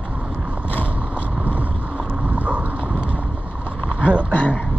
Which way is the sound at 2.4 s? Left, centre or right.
Right.